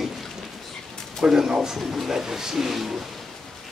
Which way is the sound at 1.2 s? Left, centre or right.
Centre.